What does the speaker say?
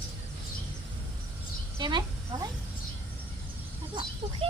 โอเคไหมเอาไหม โอเค